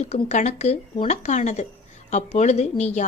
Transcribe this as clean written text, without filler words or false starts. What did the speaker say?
இருக்கும் கணக்கு உனக்கானது. அப்பொழுது நீ.